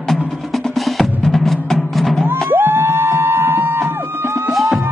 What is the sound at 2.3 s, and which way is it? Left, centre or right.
Music, right.